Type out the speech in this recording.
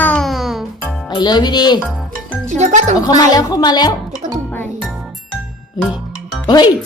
ไปเลยพี่ดี เดี๋ยวก็ตรง เอาเข้ามาแล้วเข้ามาแล้ว เดี๋ยวก็ตรงไป เฮ้ยเฮ้ย